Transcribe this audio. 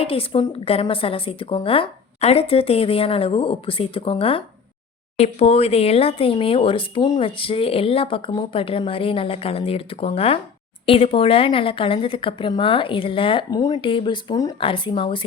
Teaspoon garam masala சேர்த்துக்கோங்க. அடுத்து தேவையான அளவு உப்பு சேர்த்துக்கோங்க. இப்போது இதை எல்லாத்தையுமே ஒரு ஸ்பூன் வச்சு எல்லா பக்கமும் படுற மாதிரி நல்லா கலந்து எடுத்துக்கோங்க. இது போல் நல்லா கலந்ததுக்கப்புறமா இதில் 3 டேபிள் ஸ்பூன் அரிசி மாவு.